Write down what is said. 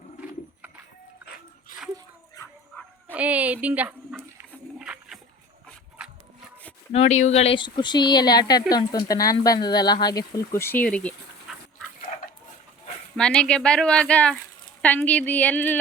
ಏ ಡಿಂಗ, ನೋಡಿ ಇವುಗಳು ಎಷ್ಟು ಖುಷಿಯಲ್ಲಿ ಆಟ ಆಡ್ತಾ ಉಂಟು ಅಂತ. ನಾನು ಬಂದದಲ್ಲ, ಹಾಗೆ ಫುಲ್ ಖುಷಿ ಇವರಿಗೆ. ಮನೆಗೆ ಬರುವಾಗ ತಂಗಿದು ಎಲ್ಲ.